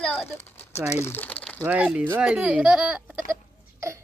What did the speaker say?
राहिली राहिली राहिली.